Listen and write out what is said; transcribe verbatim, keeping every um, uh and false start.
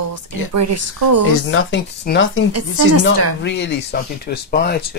In Yeah. British schools. Is nothing, nothing. It's This is not sinister. Really something to aspire to.